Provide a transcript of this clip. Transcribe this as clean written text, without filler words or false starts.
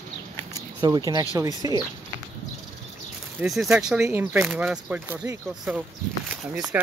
So we can actually see it. This is actually in Peñuelas, Puerto Rico. So I'm just